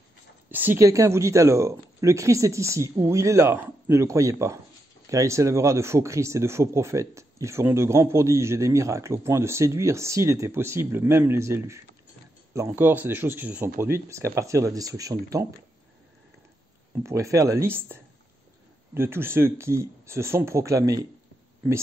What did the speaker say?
Si quelqu'un vous dit alors, le Christ est ici, ou il est là, ne le croyez pas, car il s'élèvera de faux Christ et de faux prophètes. Ils feront de grands prodiges et des miracles, au point de séduire, s'il était possible, même les élus. Là encore, c'est des choses qui se sont produites, parce qu'à partir de la destruction du temple, on pourrait faire la liste de tous ceux qui se sont proclamés.